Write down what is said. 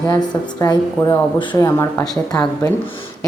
আর subscribe করে অবশ্যই আমার পাশে থাকবেন।